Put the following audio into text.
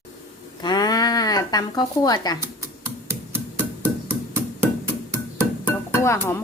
ค่ะตำข้าวคั่วจ้ะ ข้าวคั่วหอม